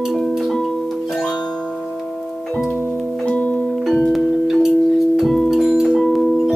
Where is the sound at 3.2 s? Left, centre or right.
Left.